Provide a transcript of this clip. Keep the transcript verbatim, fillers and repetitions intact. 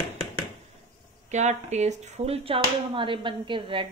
क्या टेस्टफुल चावल हमारे बन के रेडी।